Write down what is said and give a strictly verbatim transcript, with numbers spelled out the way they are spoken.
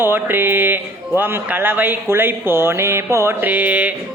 போற்றி. ஓம் கலவை குலைப்போனே போற்றி.